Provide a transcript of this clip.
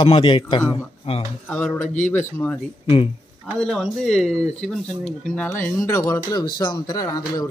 சமாதி ஆயிட்டாங்க. ஆமாம், அவரோட ஜீவ சமாதி. அதில் வந்து சிவன் சன்னதிக்கு பின்னால் நின்ற கோலத்தில் விஸ்வாமித்திரர் அதில் ஒரு